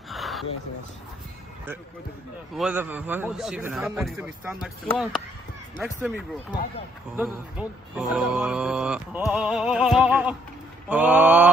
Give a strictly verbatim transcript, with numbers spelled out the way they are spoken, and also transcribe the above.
Do anything else. What the what what's even Stand next to me. Stand next to me. Next to me, bro. Oh. Oh. Oh.